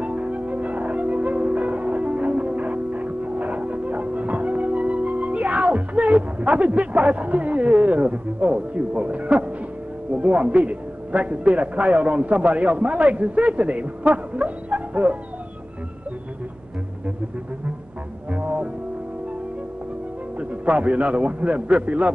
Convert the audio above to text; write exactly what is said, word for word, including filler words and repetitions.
Yow, snake! I've been bit by a snake. Oh, it's you, Bullet. Well, go on, beat it. Practice being a coyote on somebody else. My legs are sensitive. uh, oh. This is probably another one of them drippy love.